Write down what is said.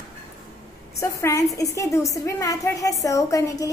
So friends, इसके दूसरे भी मेथड है सर्व करने के लिए।